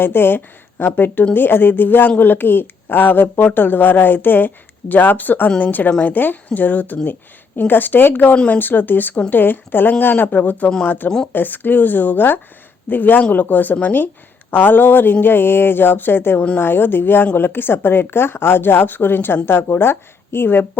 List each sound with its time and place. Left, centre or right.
0.0 s a woman's voice: left